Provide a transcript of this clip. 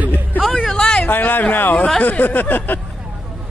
Oh, you're live. I'm live now.